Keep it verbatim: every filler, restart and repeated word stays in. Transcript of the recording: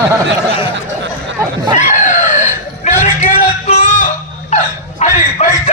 नाही केलं तू आणि.